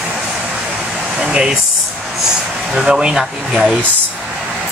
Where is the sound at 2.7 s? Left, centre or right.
Centre.